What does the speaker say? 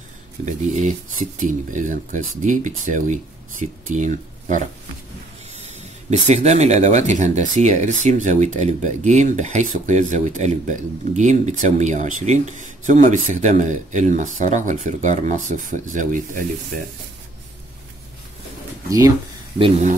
يبقى دي إيه؟ 60. يبقى إذا قياس دي بتساوي 60 درجة. باستخدام الأدوات الهندسية ارسم زاوية أ ب ج بحيث قياس زاوية أ ب ج بتساوي 120، ثم باستخدام المسطرة والفرجار نصف زاوية أ ب ج.